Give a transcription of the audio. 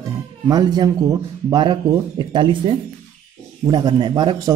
हैं। मान लीजिए हमको 12 को 41 से गुना करना है, 12 को 100।